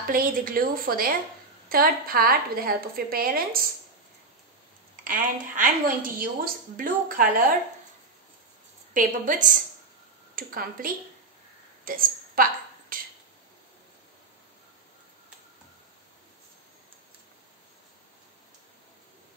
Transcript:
Apply the glue for the third part with the help of your parents. And I'm going to use blue color paper bits to complete this part.